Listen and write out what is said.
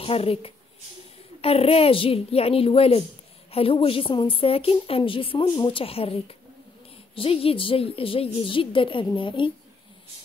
متحرك؟ الراجل يعني الولد، هل هو جسم ساكن أم جسم متحرك؟ جيد جيد جدا أبنائي.